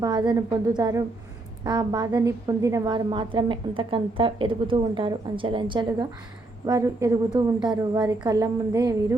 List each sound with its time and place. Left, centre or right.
0.0 s a woman's voice: centre